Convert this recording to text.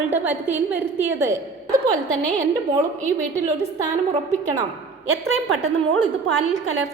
വരുതിയിൽ വരുത്തിയത്. അതുപോലെ തന്നെ എന്റെ മോളും ഈ വീട്ടിൽ ഒരു സ്ഥാനം ഉറപ്പിക്കണം. എത്രയും പെട്ടെന്ന് മോൾ ഇത് പാലിൽ.